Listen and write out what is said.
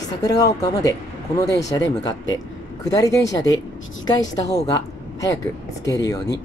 桜ヶ丘までこの電車で向かって、下り電車で引き返した方が早く着けるように。